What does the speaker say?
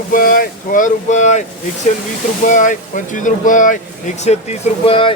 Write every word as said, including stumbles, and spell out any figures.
रुपये, सोळा रुपये, एकशे वीस रुपये, पंचवीस रुपये, एकशे तीस रुपये.